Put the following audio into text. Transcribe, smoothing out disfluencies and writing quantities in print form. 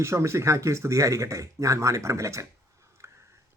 ഈശോ മിശിഹായ്ക്ക് സ്തുതിയായിരിക്കട്ടെ. ഞാൻ മാണിപ്പറമ്പിലച്ചൻ.